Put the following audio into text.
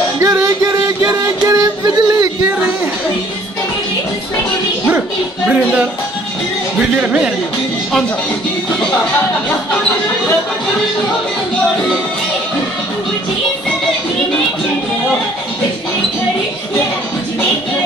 गिरी गिरी गिरी गिरी बिजली गिरी। वीरेंद्र वीरेंद्र रखने यार आंसर।